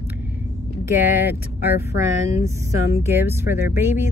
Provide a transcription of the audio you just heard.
Get our friends some gifts for their baby.